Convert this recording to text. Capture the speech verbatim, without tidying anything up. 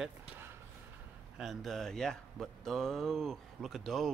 And uh, yeah, but oh, look at those.